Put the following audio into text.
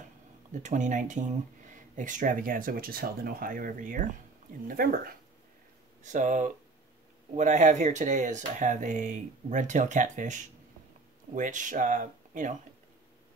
the 2019 Extravaganza, which is held in Ohio every year in November. So what I have here today is I have a red-tail catfish, which, you know,